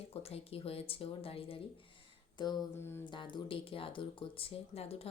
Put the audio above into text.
কোথায় কি হয়েছে ওর দাঁড়িয়ে দাঁড়িয়ে। তো দাদু ডেকে আদর করছে। দাদু।